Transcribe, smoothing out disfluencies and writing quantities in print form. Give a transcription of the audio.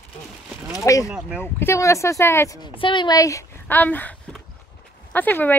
No, I don't want that milk. You don't want that sausage. So anyway, I think we're ready.